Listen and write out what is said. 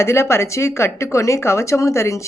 పదిలపరచి కట్టుకొని కవచమును ధరించి.